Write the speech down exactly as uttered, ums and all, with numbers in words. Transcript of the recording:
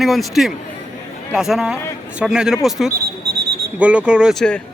Raniganj team লাসানা shot নেওয়ার জন্য প্রস্তুত। গোলরক্ষক রয়েছে।